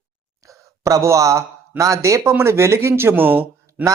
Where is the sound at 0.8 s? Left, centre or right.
Right.